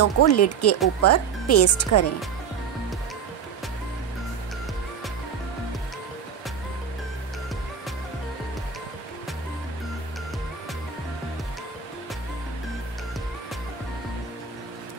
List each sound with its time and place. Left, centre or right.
0.0 s speech: left